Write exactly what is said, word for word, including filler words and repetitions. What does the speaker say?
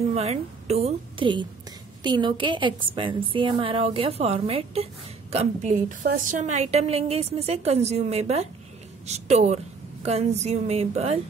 One two three तीनों के expense. ये हमारा हो गया format complete. First हम आइटम लेंगे इसमें से consumable store, consumable.